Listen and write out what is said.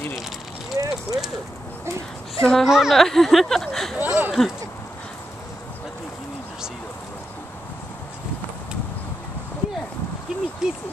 Yes, sir. So no. I think you need your seat up a little. Here, give me kisses.